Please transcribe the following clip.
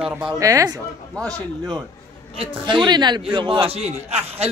4 ولا 5، 12 لون. تخيل. ورينا ال bleu roi. Imaginez أحلى.